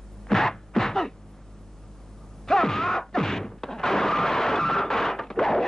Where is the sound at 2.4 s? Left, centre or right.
Centre.